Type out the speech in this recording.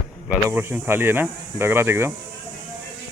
राजा portion खाली आहे ना, दगडात एकदम.